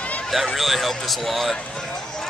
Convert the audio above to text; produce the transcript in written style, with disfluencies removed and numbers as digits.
That really helped us a lot.